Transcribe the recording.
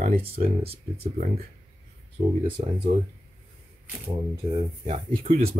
Gar nichts drin, ist blitzeblank, so wie das sein soll. Und ja, ich kühle es mal.